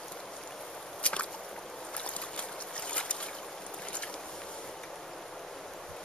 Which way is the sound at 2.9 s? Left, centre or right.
Left.